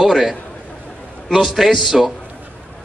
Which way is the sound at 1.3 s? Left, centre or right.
Centre.